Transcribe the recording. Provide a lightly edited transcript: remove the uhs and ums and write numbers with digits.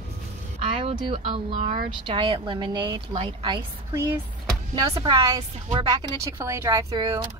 I will do a large diet lemonade, light ice, please. No surprise, we're back in the Chick-fil-A drive-thru.